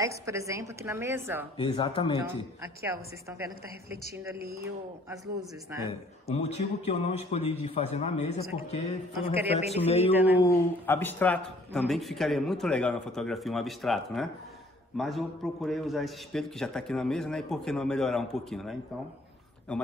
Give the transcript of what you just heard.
Por exemplo, aqui na mesa, ó. Exatamente. Então, aqui, ó, vocês estão vendo que tá refletindo ali as luzes, né? É. O motivo que eu não escolhi de fazer na mesa é porque foi um reflexo meio, né, abstrato, também, que ficaria muito legal na fotografia, um abstrato, né? Mas eu procurei usar esse espelho que já está aqui na mesa, né? E por que não melhorar um pouquinho, né? Então, é uma